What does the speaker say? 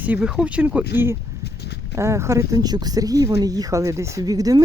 Виховченко і Харитончук Сергій, вони їхали десь у бік.